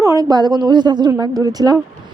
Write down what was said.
অনেক বাজে গন্ধ করছে, তার জন্য নাক ধরেছিলাম।